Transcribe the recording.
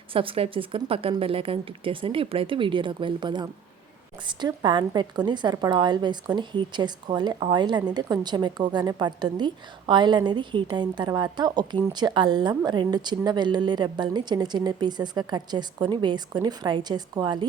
Subscribe చేసుకొని పక్కన bell icon click చేసండి. ఇప్పుడైతే వీడియోలోకి వెళ్ళిపోదాం. నెక్స్ట్ ప్యాన్ పెట్టుకొని సరిపడా ఆయిల్ వేసుకొని హీట్ చేసుకోవాలి. ఆయిల్ అనేది కొంచెం ఎక్కువగానే పడుతుంది. ఆయిల్ అనేది హీట్ అయిన తర్వాత 1 ఇంచు అల్లం, 2 చిన్న వెల్లుల్లి రెబ్బల్ని చిన్న చిన్న పీసెస్గా కట్ చేసుకొని వేసుకొని ఫ్రై చేసుకోవాలి.